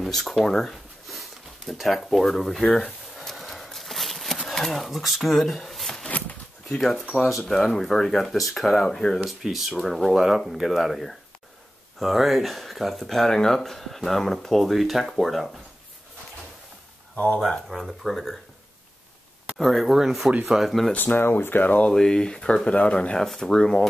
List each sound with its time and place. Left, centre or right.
0.0 s speech: centre
3.2 s horse: centre
4.5 s speech: centre
6.0 s a sound: left
6.7 s speech: centre
9.4 s speech: centre
17.6 s speech: centre
19.5 s speech: centre
20.9 s speech: left
21.9 s speech: centre
23.1 s speech: centre